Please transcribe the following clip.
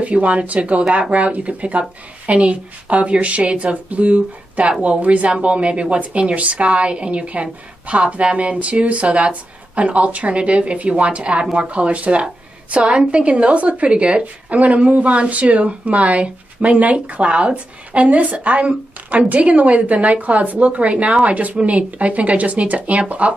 If you wanted to go that route, you could pick up any of your shades of blue that will resemble maybe what's in your sky, and you can pop them in too. So that's an alternative if you want to add more colors to that. So I'm thinking those look pretty good. I'm going to move on to my night clouds. And this, I'm digging the way that the night clouds look right now. I think I just need to amp up